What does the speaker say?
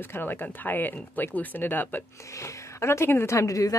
Kind of like untie it and like loosen it up, but I'm not taking the time to do that.